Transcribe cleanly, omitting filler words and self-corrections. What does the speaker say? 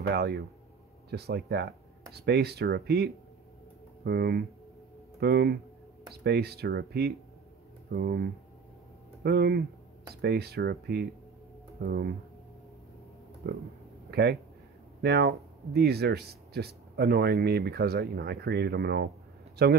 Value, just like that. Space to repeat, boom, boom, space to repeat, boom, boom, space to repeat, boom, boom. Okay? Now, these are just annoying me because I created them and all. So I'm going